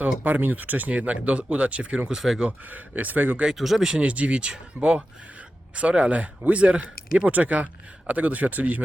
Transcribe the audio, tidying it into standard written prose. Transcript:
Parę minut wcześniej jednak udać się w kierunku swojego gate'u, żeby się nie zdziwić, bo sorry, ale Wizz Air nie poczeka, a tego doświadczyliśmy.